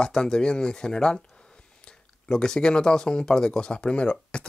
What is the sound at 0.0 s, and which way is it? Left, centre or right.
Speech, centre.